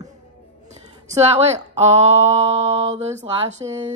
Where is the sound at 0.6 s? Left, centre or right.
Right.